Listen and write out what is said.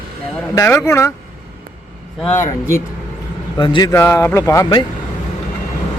Driver કોણ? હા. Sir, Ranjit. Ranjit, આ આપણો પાપ ભાઈ.